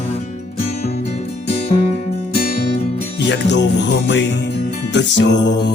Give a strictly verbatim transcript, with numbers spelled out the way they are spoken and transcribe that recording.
Як довго ми до цього.